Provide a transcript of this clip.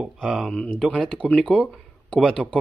Iddoo kanatti qubni koo quba tokko.